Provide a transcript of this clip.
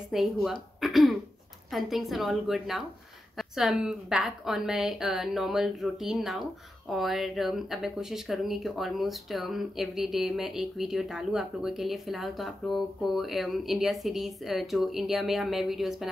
नहीं हुआ and things are all good now. So I am back on my normal routine now. और अब मैं कोशिश करूँगी कि almost every day मैं एक वीडियो डालूँ आप लोगों के लिए। फ़िलहाल तो आप लोगों को इंडिया सीरीज़ जो इंडिया में मैं वीडियोस बना।